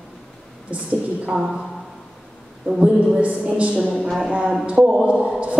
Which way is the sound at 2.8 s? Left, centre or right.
Right.